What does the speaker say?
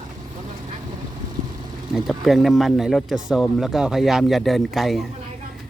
ไหนจะเปลืองน้ำมันไหนรถจะโทรมแล้วก็พยายามอย่าเดินไกล